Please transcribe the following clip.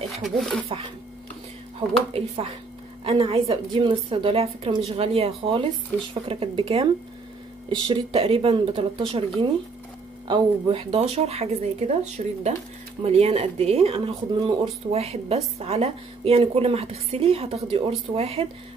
الحبوب الفحم. حبوب الفحم أنا عايزه دي من الصيدلية على فكرة، مش غالية خالص، مش فاكره كانت بكام، الشريط تقريبا ب 13 جنيه أو ب 11 حاجة زي كده. الشريط ده مليان قد إيه، أنا هاخد منه قرص واحد بس، على يعني كل ما هتغسلي هتاخدي قرص واحد.